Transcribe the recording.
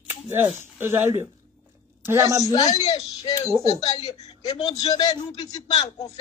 Yes, se sa l ye. Se sa m ap di nou. Se sa l ye, cheri, se sa l ye. E Bondye beni w, pitit mal.